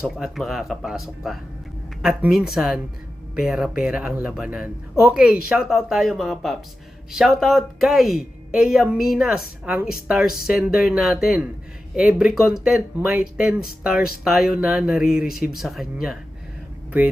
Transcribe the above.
At makakapasok ka. At minsan, pera-pera ang labanan. Okay, shout out tayo, mga paps. Shout out kay Eya Minas, ang star sender natin. Every content may 10 stars tayo na nare-receive sa kanya.